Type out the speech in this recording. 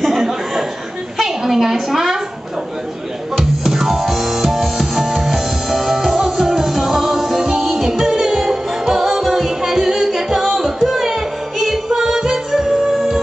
はい、お願いします。心の奥に眠る想い、遥か遠くへ一歩ずつ。